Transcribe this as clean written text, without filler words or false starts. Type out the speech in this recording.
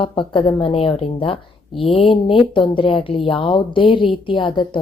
ಪಕ್ಕದ ಮನೆಯವರಿಂದ ಏನೇ ತೊಂದರೆ ಆಗಲಿ, ಯಾವುದೇ ರೀತಿಯಾದ.